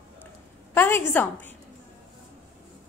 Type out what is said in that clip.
Par exemple.